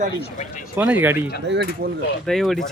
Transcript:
कोणाची गाडी? दहीवडीची.